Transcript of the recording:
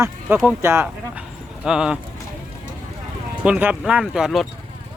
ก็คงจะ คุณครับลานจอดรถ